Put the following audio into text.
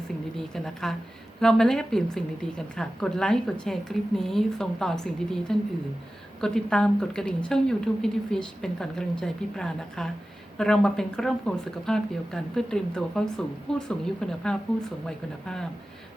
สิ่งดีๆกันนะคะ เรามาแลกเปลี่ยนสิ่งดีๆกันค่ะ กดไลค์ กดแชร์คลิปนี้ ส่งต่อสิ่งดีๆท่านอื่น กดติดตาม กดกระดิ่งช่อง YouTube Pretty Fish เป็นขวัญกำลังใจพี่ปลานะคะ เรามาเป็นครอบครัวสุขภาพเดียวกัน เพื่อเตรียมตัวเข้าสู่ผู้สูงอายุคุณภาพ ผู้สูงวัยคุณภาพ